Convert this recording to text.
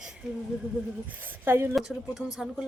তাই জন্য বছরে প্রথম স্নান করলাম।